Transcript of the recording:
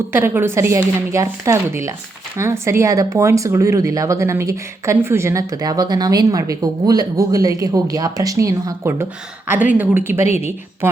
ಉತ್ತರಗಳು ಸರಿಯಾಗಿ ನಮಗೆ ಅರ್ಥ ಆಗೋದಿಲ್ಲ, ಸರಿಯಾದ ಪಾಯಿಂಟ್ಸ್ಗಳು ಇರುವುದಿಲ್ಲ. ಆವಾಗ ನಮಗೆ ಕನ್ಫ್ಯೂಷನ್ ಆಗ್ತದೆ. ಆವಾಗ ನಾವೇನು ಮಾಡಬೇಕು? ಗೂಗಲಿಗೆ ಹೋಗಿ ಆ ಪ್ರಶ್ನೆಯನ್ನು ಹಾಕ್ಕೊಂಡು ಅದರಿಂದ ಹುಡುಕಿ ಬರೀರಿ.